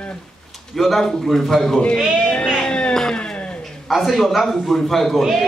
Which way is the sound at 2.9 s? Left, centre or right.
Centre.